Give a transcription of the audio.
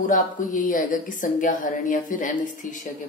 पूरा आपको यही आएगा कि संज्ञाहरण या फिर एनेस्थीसिया के।